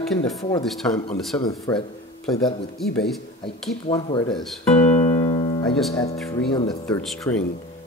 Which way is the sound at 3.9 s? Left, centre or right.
Centre.